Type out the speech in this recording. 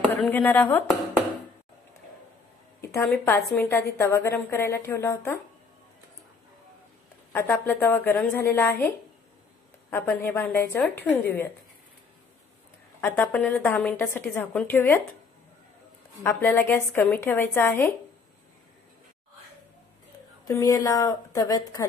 करून घेणार आहोत. इथं आम्ही 5 मिनिटं आधी तवा गरम करायला ठेवला होता. आता आपला तवा गरम झालेला आहे. आपण हे भांडं याच्यावर ठेवून देऊयात. आता आपण याला 10 मिनिटांसाठी झाकून ठेवूयात. आपल्याला गॅस कमी ठेवायचा आहे. तुम्ही याला तव्यात खाली.